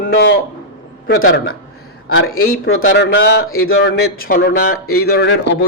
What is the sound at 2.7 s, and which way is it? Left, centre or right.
Speech, left.